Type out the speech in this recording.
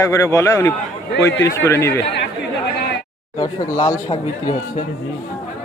করে বলে উনি 35 করে নিবে। দর্শক, লাল শাক বিক্রি হচ্ছে।